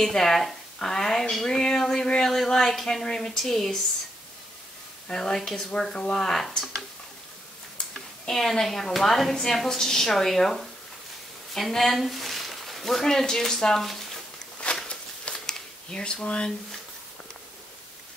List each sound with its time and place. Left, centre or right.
0.0 s speech: centre
5.0 s speech: centre
8.3 s a woman's voice: centre
14.9 s shuffling cards: centre